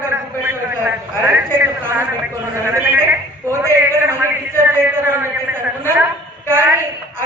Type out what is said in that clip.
ఇట్లా అరెస్ట్ చేతిలో ప్రాణం పెట్టుకున్నాను. ఎందుకంటే పోతే ఎక్కడ మళ్ళీ డిస్టర్బ్ చేస్తారు అని చెప్పేసి అనుకున్నా. కానీ.